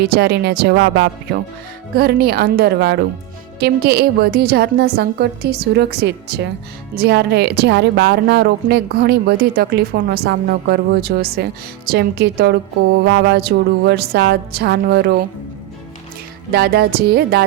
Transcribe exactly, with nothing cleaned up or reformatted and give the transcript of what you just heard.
વિચારીને જવાબ આપ્યો, ઘરની અંદરવાળું, કેમકે એ બધી જાતના સંકટથી સુરક્ષિત છે, જ્યારે જ્યારે બહારના રોપને ઘણી બધી તકલીફોનો સામનો કરવો જોશે, જેમ કે તડકો, વાવાઝોડું, વરસાદ, જાનવરો. દાદાજીએ.